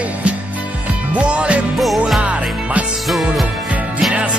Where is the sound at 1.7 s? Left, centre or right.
Centre.